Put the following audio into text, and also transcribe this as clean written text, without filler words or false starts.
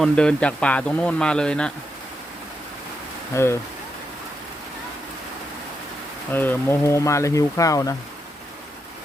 นเดินจากป่าตรงโน้นมาเลยนะ เออ เออ โมโหมาเลยหิวข้าวนะ